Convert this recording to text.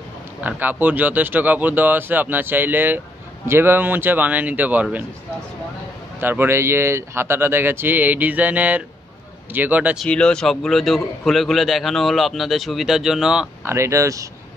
আর কাপড় যথেষ্ট কাপড় দেওয়া আছে, আপনার চাইলে যেভাবে মন চায় বানিয়ে নিতে পারবেন। তারপরে এই যে হাতাটা দেখাচ্ছি, এই ডিজাইনের যে কটা ছিল সবগুলো খুলে খুলে দেখানো হলো আপনাদের সুবিধার জন্য। আর এটা